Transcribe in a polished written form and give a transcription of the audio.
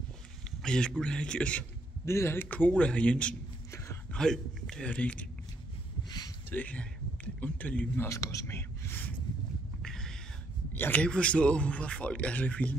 Jeg skulle da ikke. Det er ikke cola, herr Jensen. Nej, det er det ikke. Det er underligt også godt smag. Jeg kan ikke forstå, hvorfor folk er så vilde.